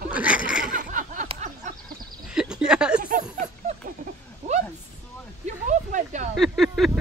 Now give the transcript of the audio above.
Yes. Whoops! You both went down.